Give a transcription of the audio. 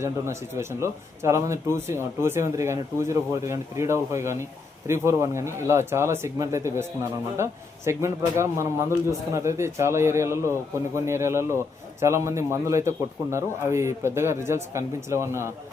Present ఉన్న సిచ్యువేషన్లో చాలామంది 273 కానీ, 2043 కానీ, 355 కానీ, 341 కానీ ఇలా చాలా సెగ్మెంట్లు అయితే వేసుకున్నారనమాట. సెగ్మెంట్ ప్రకారం మనం మందులు చూసుకున్నట్లయితే చాలా ఏరియాలలో, కొన్ని కొన్ని ఏరియాలలో చాలామంది మందులు అయితే కొట్టుకున్నారు. అవి పెద్దగా రిజల్ట్స్ కనిపించలేవన్న.